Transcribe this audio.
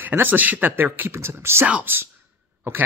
And that's the shit that they're keeping to themselves. Okay?